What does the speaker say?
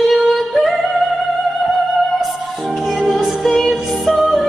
Your grace, give us faith so.